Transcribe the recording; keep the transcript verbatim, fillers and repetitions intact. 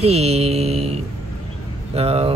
Thì uh,